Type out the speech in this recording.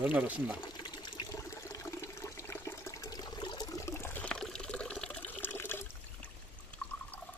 Arasından.